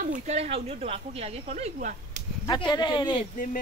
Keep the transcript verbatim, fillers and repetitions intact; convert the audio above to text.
Mũikare hau nĩ ũndũ wa kũgĩa gĩko, nĩigua? Atĩrĩrĩ.